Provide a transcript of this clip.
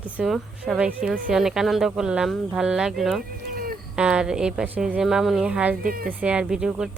কিছু সবাই খেলছে, অনেক আনন্দ করলাম, ভাল লাগলো। আর এই পাশে যে মামুনি হাঁস দেখতেছে আর ভিডিও করতে।